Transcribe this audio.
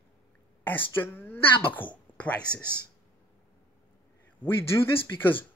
Astronomical prices. We do this because